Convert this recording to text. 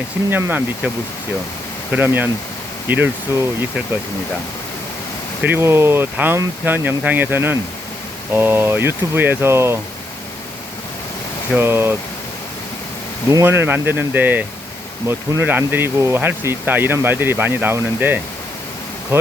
10년만 미쳐보십시오. 그러면 이룰 수 있을 것입니다. 그리고 다음 편 영상에서는 유튜브에서 농원을 만드는데 뭐 돈을 안 들이고 할 수 있다 이런 말들이 많이 나오는데.